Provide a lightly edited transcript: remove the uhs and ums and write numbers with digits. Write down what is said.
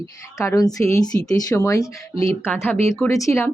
কারণ সেই শীতের সময় লেপ কাঁথা বের করেছিলাম।